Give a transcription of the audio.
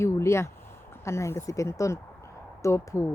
ยูเลีย อันนั้นก็สิเป็นต้น ตัวผู้